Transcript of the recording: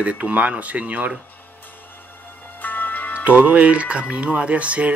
De tu mano, Señor, todo el camino ha de hacer.